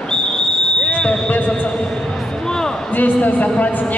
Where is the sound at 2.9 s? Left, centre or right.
Left.